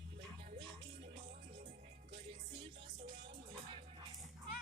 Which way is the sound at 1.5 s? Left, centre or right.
Right.